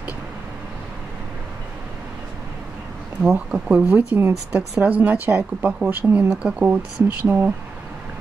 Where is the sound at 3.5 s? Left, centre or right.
Centre.